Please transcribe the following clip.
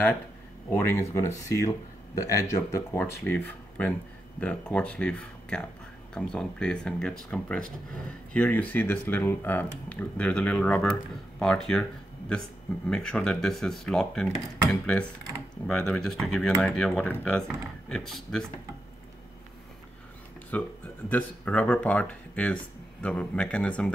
That O-ring is going to seal the edge of the QuartSleeve when the QuartSleeve cap comes on place and gets compressed. Here you see this little, there's a little rubber part here. This, make sure that this is locked in place. By the way, just to give you an idea what it does, it's this. So this rubber part is the mechanism.